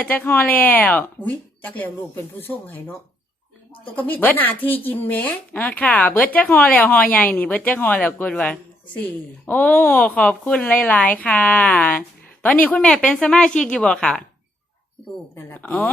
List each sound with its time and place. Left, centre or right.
0.0 s speech: left
3.9 s speech: left
12.9 s speech: centre
15.4 s speech: left